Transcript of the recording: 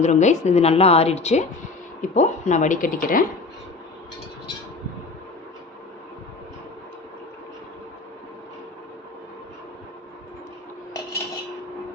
வந்துடும் கைஸ். இது நல்லா ஆறிடுச்சு. இப்போது நான் வடிகட்டிக்கிறேன்.